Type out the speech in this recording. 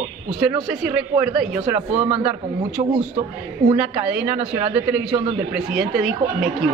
Usted no sé si recuerda, y yo se la puedo mandar con mucho gusto, una cadena nacional de televisión donde el presidente dijo, me equivoqué.